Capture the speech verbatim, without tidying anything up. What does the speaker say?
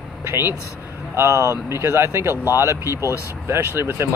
paints, um, because I think a lot of people, especially within my